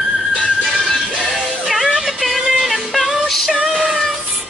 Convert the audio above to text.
Got me feeling emotions.